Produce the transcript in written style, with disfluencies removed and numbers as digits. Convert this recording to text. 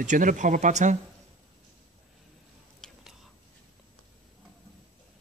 The general power button.